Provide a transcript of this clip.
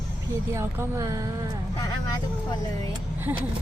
พี่เดียวก็มา ตามมาทุกคนเลย